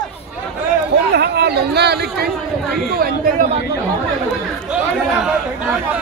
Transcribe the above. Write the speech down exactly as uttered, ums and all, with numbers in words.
恐嚇阿龍啊！你警警告人哋啊嘛！